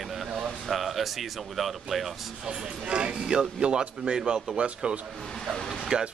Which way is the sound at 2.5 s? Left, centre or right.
Right.